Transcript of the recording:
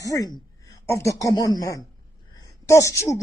Of the common man. Those children.